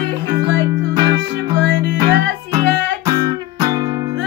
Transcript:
Has light pollution blinded us yet?